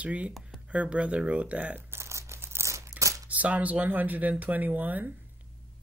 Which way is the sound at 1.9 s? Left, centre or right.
Right.